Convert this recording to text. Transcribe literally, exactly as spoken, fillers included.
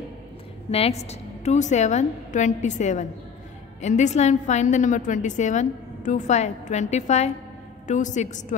Next, two seven twenty-seven. In this line find the number twenty-seven, two five twenty-five, two six.